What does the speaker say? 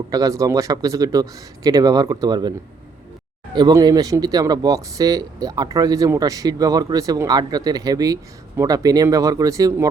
ভুট্টা গাছ, গম গাছ সব কিছু কিন্তু কেটে ব্যবহার করতে পারবেন। এবং এই মেশিনটিতে আমরা বক্সে 18 কেজি মোটা শিট ব্যবহার করেছি এবং 8 দাঁতের হেভি মোটা পেনিয়াম ব্যবহার করেছি।